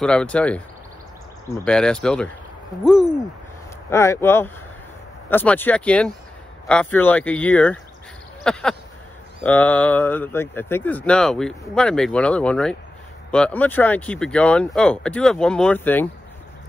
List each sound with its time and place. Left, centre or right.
0.0 s speech: centre